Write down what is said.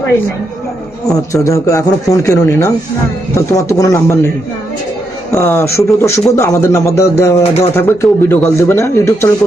আচ্ছা, যাক, এখনো ফোন কেনোনি না? তাহলে তোমার তো কোনো নাম্বার নেই। সুপ্রিয় দর্শক বন্ধু, আমাদের নাম্বার দেওয়া থাকবে, কেউ ভিডিও কল দেবে না। YouTube channel.